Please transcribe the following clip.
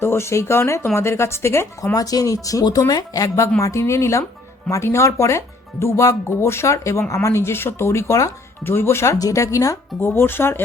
তো সেই কারণে তোমাদের কাছ থেকে ক্ষমা চেয়ে নিচ্ছি। প্রথমে এক ভাগ মাটি নিয়ে নিলাম। মাটি নেওয়ার পরে দু ভাগ গোবর সার এবং আমার নিজস্ব তৈরি করা জৈব সার, যেটা কিনা গোবর সার।